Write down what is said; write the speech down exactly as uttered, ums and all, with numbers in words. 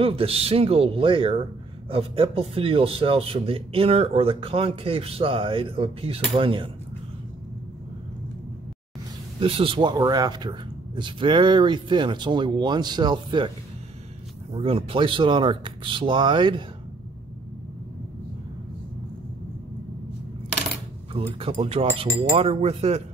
Remove the single layer of epithelial cells from the inner or the concave side of a piece of onion. This is what we're after. It's very thin. It's only one cell thick. We're going to place it on our slide. Put a couple drops of water with it.